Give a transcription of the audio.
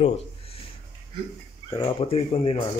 Però la potevi continuare.